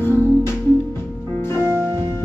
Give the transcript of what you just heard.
Come.